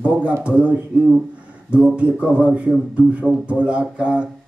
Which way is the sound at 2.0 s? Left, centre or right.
Centre.